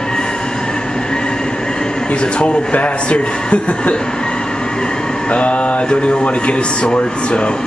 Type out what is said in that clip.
He's a total bastard. I don't even want to get his sword, so.